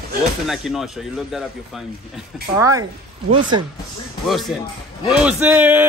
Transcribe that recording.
Wilson Akinosho. You look that up, you'll find me. All right, Wilson. Wilson. Wilson!